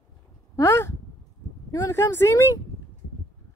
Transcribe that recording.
Huh? You want to come see me?